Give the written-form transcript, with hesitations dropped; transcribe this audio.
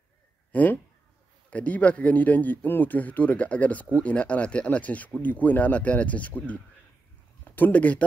Eh? Ka diba ka gani dangi, in mutum ya fito daga Agadas, ko ina ana tai ana cin shi kuɗi, ko ina ana tai ana cin shi kuɗi. Tun daga hita.